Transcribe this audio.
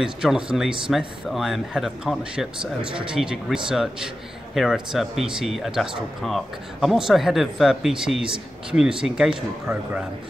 Is Jonathan Lee-Smith. I am Head of Partnerships and Strategic Research here at BT Adastral Park. I'm also head of BT's Community Engagement Programme.